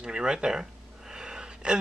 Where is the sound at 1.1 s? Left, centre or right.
Centre.